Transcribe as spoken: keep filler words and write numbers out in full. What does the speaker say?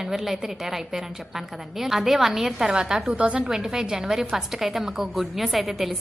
జనవరిలో అయితే రిటైర్ అయిపోయారని చెప్పాను కదండి. అదే వన్ ఇయర్ తర్వాత two thousand twenty five జనవరి ఫస్ట్కి అయితే మాకు గుడ్ న్యూస్ అయితే తెలిసింది.